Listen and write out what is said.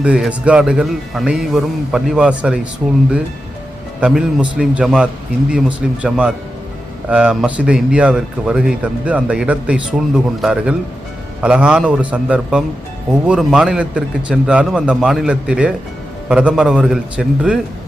எஸ்கார்டுகள் அனைவரும் பள்ளிவாசலை சூழ்ந்து தமிழ் முஸ்லீம் ஜமாத், இந்திய முஸ்லீம் ஜமாத் மஸ்ஜிதை இந்தியாவிற்கு வருகை தந்து அந்த இடத்தை சூழ்ந்து கொண்டார்கள். அழகான ஒரு சந்தர்ப்பம். ஒவ்வொரு மாநிலத்திற்கு சென்றாலும் அந்த மாநிலத்திலே பிரதமர் அவர்கள் சென்று